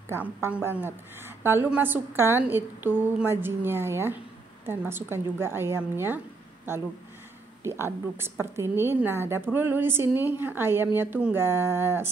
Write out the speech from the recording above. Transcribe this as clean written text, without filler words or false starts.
Gampang banget. Lalu masukkan itu Magginya ya, dan masukkan juga ayamnya. Lalu diaduk seperti ini. Nah, dapur dulu di sini ayamnya tuh nggak